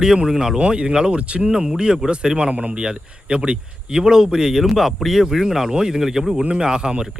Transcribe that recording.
அப்படியே முழுங்கினாலும் இதுங்களால ஒரு சின்ன முடியை கூட செரிமானம் பண்ண முடியாது. எப்படி இவ்வளவு பெரிய எலும்பு அப்படியே விழுங்கினாலும் இதுங்களுக்கு எப்படி ஒன்றுமே ஆகாமல் இருக்குது?